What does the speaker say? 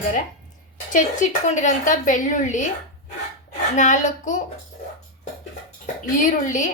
ಚೆಚ್ಚಿಟ್ಕೊಂಡಿರೋಂಥ ಬೆಳ್ಳುಳ್ಳಿ, 4 ಈರುಳ್ಳಿ.